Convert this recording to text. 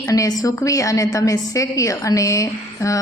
અને સૂકવી અને તમે શેકી અને.